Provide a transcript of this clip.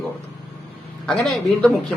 കൊടുത്തു. അങ്ങനെ വീണ്ടും.